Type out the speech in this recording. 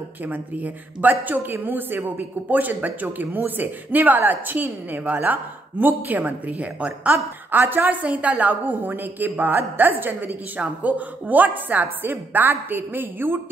मुख्यमंत्री है। बच्चों के मुंह से, वो भी कुपोषित बच्चों के मुंह से निवाला छीनने वाला मुख्यमंत्री है। और अब आचार संहिता लागू होने के बाद 10 जनवरी की शाम को व्हाट्सएप से बैक डेट में